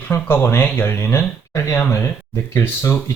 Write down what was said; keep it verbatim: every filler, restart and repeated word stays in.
한꺼번에 열리는 편리함을 느낄 수